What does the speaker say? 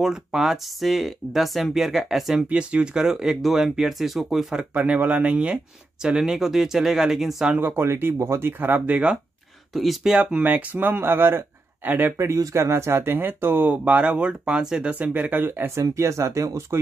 Volt 5 से 10 ampere का SMPS use करो, 1-2 एम्पियर से इसको कोई फ़र्क पड़ने वाला नहीं है। चलने को तो ये चलेगा लेकिन साउंड का क्वालिटी बहुत ही ख़राब देगा। तो इस पर आप मैक्सिमम अगर एडेप्टर यूज करना चाहते हैं तो 12 वोल्ट 5 से 10 एम्पियर का जो SMPS आते हैं उसको।